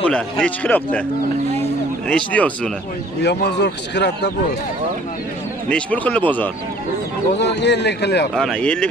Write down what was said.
Bular nechi qilyapti? Nechi deyapsiz uni? Yomon zo'r qichqiradi bu. Nechi pul qildi bozor? Bozor 50 qilyapti. Ana 50.